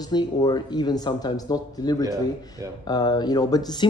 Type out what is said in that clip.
or even sometimes not deliberately. You know, but